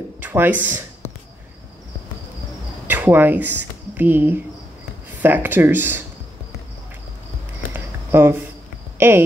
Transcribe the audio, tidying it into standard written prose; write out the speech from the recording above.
Twice the factors of A.